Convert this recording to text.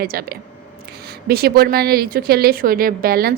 যাবে। বেশি পরিমাণে লিচু খেলে শরীরের ব্যালেন্স।